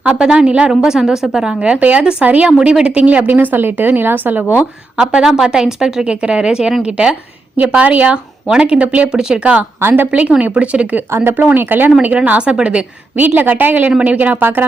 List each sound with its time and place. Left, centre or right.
0.1 s speech: centre
2.2 s a woman's voice: right
2.5 s a woman's voice: centre; by 4.6 s right
4.9 s speech: centre
7.5 s speech: right
9.1 s speech: centre
9.8 s speech: right
10.1 s speech: right
11.1 s speech: right
11.5 s speech: right
12.0 s speech: right
13.1 s a woman's voice: right